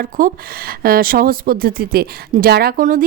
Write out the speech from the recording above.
খুব সহজ পদ্ধতিতে। যারা কোনো দিন